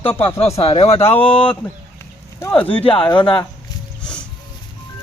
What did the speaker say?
તો પાથરો સારે વઢાવો ને એ હજુ ત્યાં આવ્યો ના.